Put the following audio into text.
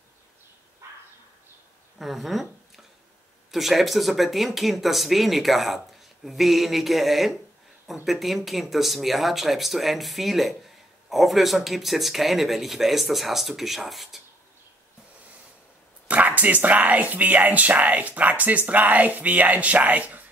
Mhm. Du schreibst also bei dem Kind, das weniger hat, wenige ein und bei dem Kind, das mehr hat, schreibst du ein viele. Auflösung gibt's jetzt keine, weil ich weiß, das hast du geschafft. Drax ist reich wie ein Scheich, Drax ist reich wie ein Scheich.